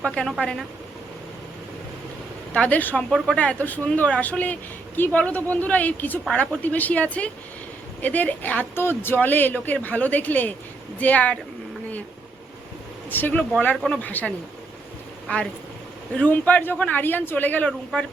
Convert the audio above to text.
কেন পারে না? তাদের সম্পর্কটা এত সুন্দর। আসলে কি বলো তো বন্ধুরা, এই কিছু পাড়া প্রতিবেশী আছে, এদের এত জলে লোকের ভালো দেখলে যে আর মানে সেগুলো বলার কোনো ভাষা নেই। আর রুম্পার যখন আরিয়ান চলে গেল, রুম্পার